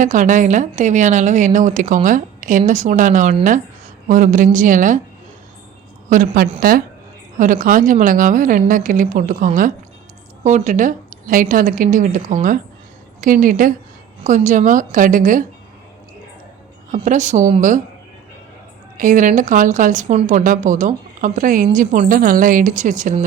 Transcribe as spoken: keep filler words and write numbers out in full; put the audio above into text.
கடாயில் தேவையான அளவு எண்ணெய் ஊற்றிக்கோங்க. எண்ணெய் சூடான உடனே ஒரு பிரிஞ்சி இலை, ஒரு பட்டை, ஒரு காஞ்ச மிளகாவை ரெண்டாக கிள்ளி போட்டுக்கோங்க. போட்டுட்டு லைட்டாக அதை கிண்டி விட்டுக்கோங்க. கிண்டிட்டு கொஞ்சமாக கடுகு, அப்புறம் சோம்பு, இது ரெண்டும் கால் கால் ஸ்பூன் போட்டால் போதும். அப்புறம் இஞ்சி பூண்டை நல்லா இடித்து வச்சுருந்தேன்.